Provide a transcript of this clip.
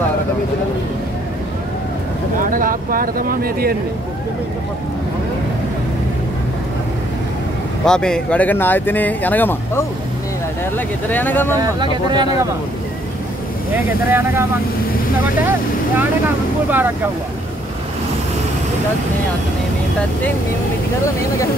එයාට ගහපු පාර තමයි මේ තියෙන්නේ. ඔයා මේ වැඩ කරන ආයතනයේ යන ගමන්? ඔව්, මේ වැඩ ඇරලා ගෙදර යන ගමන් මං. ගෙදර යන ගමන්. මේ ගෙදර යන ගමන් ඉන්නකොට එයාට කම්පුල් පාරක් ගැහුවා. ඒකත් මේ අත මේ පැත්තෙන් මේව මිටි කරලා මේව ගැහුවා.